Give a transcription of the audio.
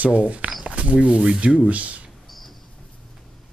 So we will reduce.